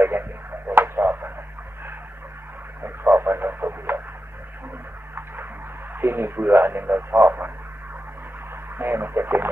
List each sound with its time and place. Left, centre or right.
0.0 s radio: right
2.8 s radio: right
5.1 s a sound: right
5.9 s speech: right
8.7 s radio: right